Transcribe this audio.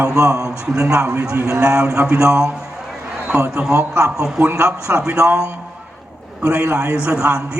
เราก็สู่ด้านหน้าเวทีกันแล้วนะครับพี่น้อง ก็จะขอกราบขอบคุณครับสำหรับพี่น้อง หลายๆสถานที่